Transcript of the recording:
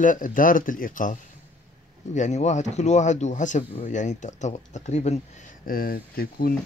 دارة الإيقاف، يعني كل واحد وحسب يعني تقريبا تكون.